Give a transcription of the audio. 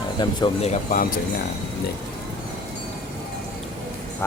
ท่านผู้ชมนี่ครับความสวยงามนี่